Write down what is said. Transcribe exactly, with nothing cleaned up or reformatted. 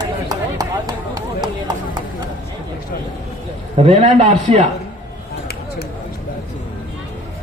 Rain and Arshia.